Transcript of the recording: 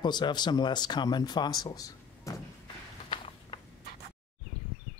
Of some less common fossils.